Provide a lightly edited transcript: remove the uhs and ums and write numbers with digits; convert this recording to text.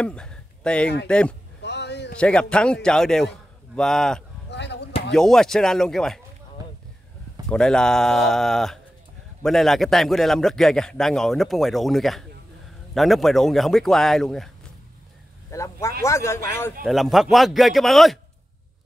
Tiền Tim sẽ gặp Thắng Chợ Điều và Vũ Arsenal luôn các bạn. Còn đây là bên đây là cái tem của Đại Lâm rất ghê kìa, đang ngồi núp ở ngoài ruộng nữa kìa. Đang núp ngoài ruộng kìa, không biết có ai luôn kìa. Đại Lâm quá ghê các bạn ơi. Đại Lâm phát quá ghê các bạn ơi.